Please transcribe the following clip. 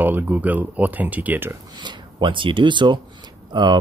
Google Authenticator. Once you do so,